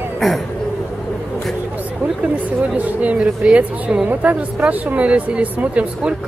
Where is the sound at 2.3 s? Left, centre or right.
Right.